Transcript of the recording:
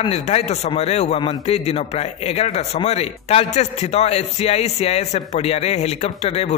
ନିର୍ଦ୍ଧାରିତ ସମୟରେ ଉଭୟ ମନ୍ତ୍ରୀ ଦିନ ପ୍ରାୟ 11ଟା ସମୟରେ ତାଳଚେର ସ୍ଥିତ ଏଫ୍ସିଆଇ ସିଆଇଏସ୍ଏଫ୍ ପଡ଼ିଆରେ ହେଲିକପ୍ଟରରେ।